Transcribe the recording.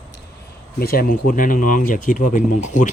ไม่ใช่มังคุดนะน้องๆอย่าคิดว่าเป็นมังคุด